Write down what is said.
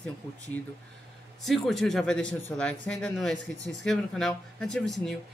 Tenham curtido. Se curtiu, já vai deixando seu like. Se ainda não é inscrito, se inscreva no canal, ative o sininho.